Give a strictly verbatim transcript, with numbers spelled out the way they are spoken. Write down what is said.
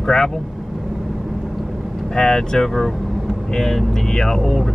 Gravel. The pads over in the uh, old